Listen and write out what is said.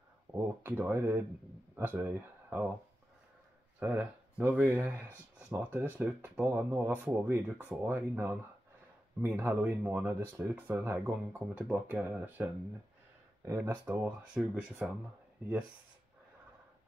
Och idag är det, alltså ja, så är det. Nu har vi, snart är det slut. Bara några få videor kvar innan min Halloween-månad är slut. För den här gången kommer tillbaka sen nästa år, 2025. Yes.